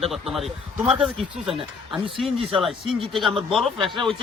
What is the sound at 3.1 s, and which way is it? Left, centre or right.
A man's voice, centre.